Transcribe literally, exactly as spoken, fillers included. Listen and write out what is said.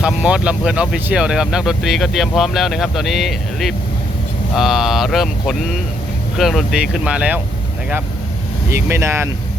คำมอสลำเพลิน Official นะครับ นักดนตรีก็เตรียมพร้อมแล้วนะครับ ตอนนี้รีบ เอ่อเริ่มขน เครื่องดนตรีขึ้นมาแล้วนะครับ อีกไม่นาน